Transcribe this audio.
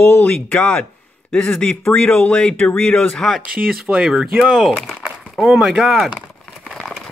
Holy God. This is the Frito-Lay Doritos hot cheese flavor. Yo! Oh my God.